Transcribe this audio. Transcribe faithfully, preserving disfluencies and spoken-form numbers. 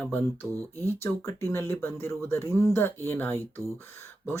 ಬಂತು, ಈ ಚೌಕಟ್ಟಿನಲ್ಲಿ ಬಂದಿರುವುದರಿಂದ ಏನಾಯಿತು? ಬಹುಶಃ.